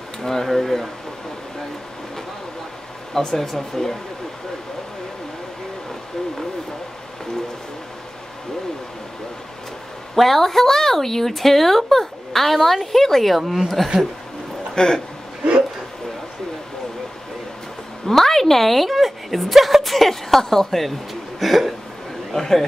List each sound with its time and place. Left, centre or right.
0.2 s speech: centre
3.2 s speech: centre
10.1 s a woman's voice: centre
14.8 s speech: centre
18.0 s a woman's voice: centre
22.3 s speech: centre